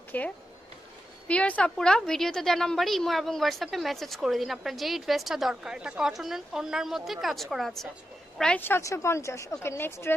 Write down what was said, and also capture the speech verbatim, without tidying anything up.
Okay viewers আপুরা, ভিডিওতে দেওয়া নাম্বারে ইমো এবং হোয়াটসঅ্যাপে মেসেজ করে দিন আপনার যেই ড্রেসটা দরকার। এটা কটনের ওড়নার মধ্যে কাজ করা আছে, প্রাইস সাতশো পঞ্চাশ। Okay, next dress.